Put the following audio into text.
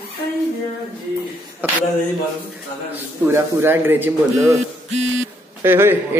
पूरा पूरा अंग्रेजी में बोलो। ए होए।